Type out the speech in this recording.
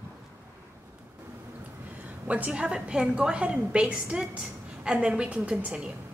Once you have it pinned, go ahead and baste it, and then we can continue.